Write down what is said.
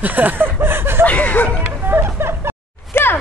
Go!